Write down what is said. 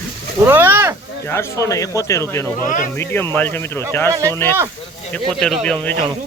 471 રૂપિયાનો ભાવ છે. મીડિયમ માલ છે મિત્રો, 471 રૂપિયામાં વેચાણું.